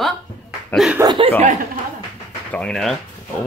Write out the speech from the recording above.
Còn gì nữa? Ủa.